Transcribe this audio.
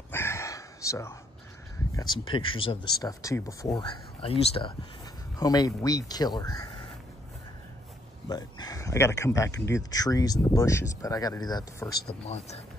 So, got some pictures of the stuff too before. I used a homemade weed killer, but I got to come back and do the trees and the bushes, but I got to do that the first of the month.